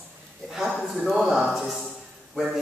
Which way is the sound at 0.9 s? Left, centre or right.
Centre.